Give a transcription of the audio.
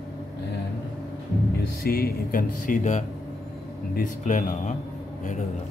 And you can see the display now.